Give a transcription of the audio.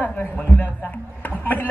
ากเลย มึงเลิกซะไม่